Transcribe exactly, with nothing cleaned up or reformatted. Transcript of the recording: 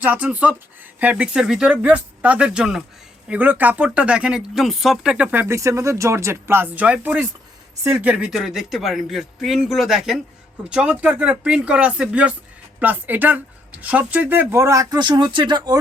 চাচ্ছেন সফট ফ্যাব্রিক্সের ভিতরে ভিউয়ার্স, তাদের জন্য এগুলো। কাপড়টা দেখেন, একদম সফট একটা ফ্যাব্রিক্সের মধ্যে জর্জেট প্লাস জয়পুরি সিল্কের ভিতরে দেখতে পারেন ভিউয়ার্স। প্রিন্টগুলো দেখেন, খুব চমৎকার করে প্রিন্ট করা আছে ভিউয়ার্স। প্লাস এটার সবচেয়ে বড় আকর্ষণ হচ্ছে এটার।